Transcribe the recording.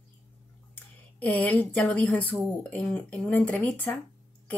Él ya lo dijo en una entrevista, que